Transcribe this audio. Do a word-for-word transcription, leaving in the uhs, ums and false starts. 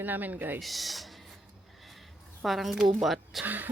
Namin, guys. Parang gubat.